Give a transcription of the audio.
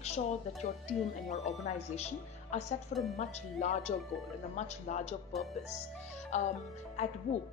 Sure that your team and your organization are set for a much larger goal and a much larger purpose. At WOOP,